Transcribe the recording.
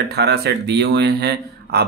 18 set दिए हुए हैं। आप।